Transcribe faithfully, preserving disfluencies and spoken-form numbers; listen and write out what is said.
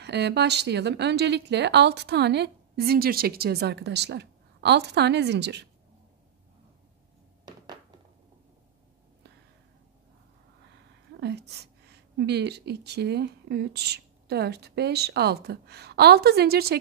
Başlayalım. Öncelikle altı tane zincir çekeceğiz arkadaşlar. altı tane zincir. Evet. bir, iki, üç, dört, beş, altı. altı zincir çek.